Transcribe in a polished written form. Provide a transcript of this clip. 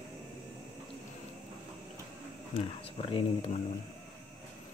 Nah, seperti ini nih teman-teman.